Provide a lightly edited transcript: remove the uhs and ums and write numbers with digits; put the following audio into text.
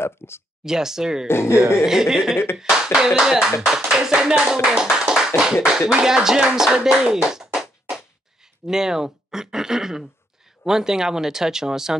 Happens. Yes, sir. Yeah. Give it up. It's another one. We got gems for days. Now, one thing I want to touch on,